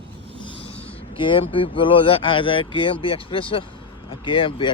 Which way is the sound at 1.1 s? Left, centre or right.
Centre.